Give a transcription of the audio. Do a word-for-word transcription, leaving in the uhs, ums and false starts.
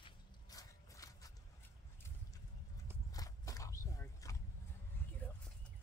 Sorry. Get up.